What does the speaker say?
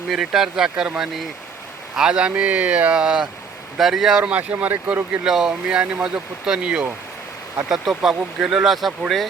मी retire चाकरमानी. आज आम्ही दर्यावर मासेमारी करू गेलो, मी आणि माझं पुतणयो. आता तो पाकूक गेलेलो असा पुढे.